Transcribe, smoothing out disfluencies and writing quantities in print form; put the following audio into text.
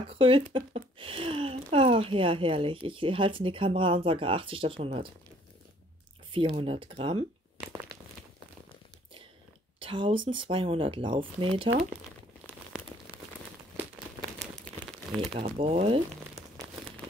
Acryl. Ach ja, herrlich. Ich halte es in die Kamera und sage 80 statt 100. 400 Gramm. 1200 Laufmeter. Megaball.